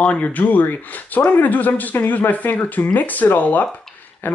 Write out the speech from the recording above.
On your jewelry. So what I'm going to do is I'm just going to use my finger to mix it all up. And